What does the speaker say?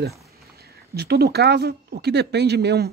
De todo caso, o que depende mesmo.